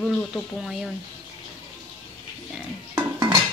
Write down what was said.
Luluto po ngayon. Yan.